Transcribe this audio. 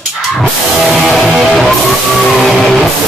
(no speech)